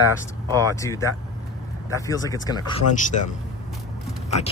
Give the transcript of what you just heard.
Oh, dude, that feels like it's gonna crunch them. I